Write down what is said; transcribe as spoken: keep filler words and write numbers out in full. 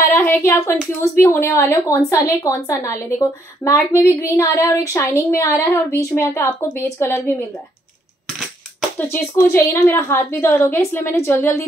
प्यारा है कि आप कंफ्यूज भी होने वाले हो कौन सा ले कौन सा ना ले। देखो मैट में भी ग्रीन आ रहा है और एक शाइनिंग में आ रहा है और बीच में आकर आपको बेज कलर भी मिल रहा है। तो जिसको चाहिए ना, मेरा हाथ भी दर्द हो गया इसलिए मैंने जल्दी जल्दी।